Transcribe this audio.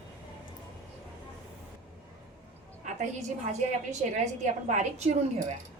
आता ही जी भाजी आहे आपली शेगळ्याची ती आपण बारीक चिरून घेऊया.